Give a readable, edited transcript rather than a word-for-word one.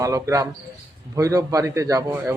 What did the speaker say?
মালগ্রাম ভৈরব বাড়িতে যাব।